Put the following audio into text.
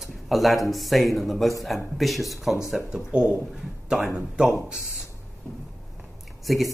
Aladdin Sane, and the most ambitious concept of all, Diamond Dogs. Ziggy.